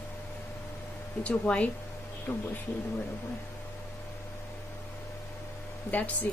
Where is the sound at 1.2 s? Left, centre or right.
Centre.